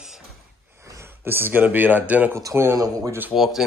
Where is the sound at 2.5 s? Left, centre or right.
Right.